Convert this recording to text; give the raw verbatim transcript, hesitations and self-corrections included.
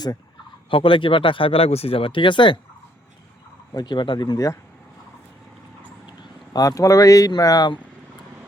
সকলোৱে কিবা এটা খাই পেলাই গুচি যাবা, ঠিক আছে? মই কিবা এটা দিম দিয়া। তোমালোকৰ এই।